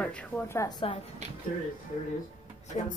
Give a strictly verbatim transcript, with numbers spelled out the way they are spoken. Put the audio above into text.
Watch, watch that side. There it is. There it is. I got